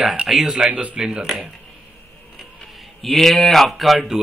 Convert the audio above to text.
है। आइए इस लाइन को एक्सप्लेन करते हैं। ये आपका।